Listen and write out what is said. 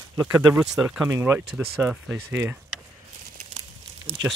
Look at the roots that are coming right to the surface here. Just